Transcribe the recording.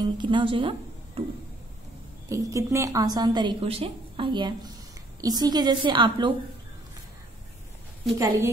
कितना हो जाएगा 2। देखिए कितने आसान तरीकों से आ गया। इसी के जैसे आप लोग निकालिए।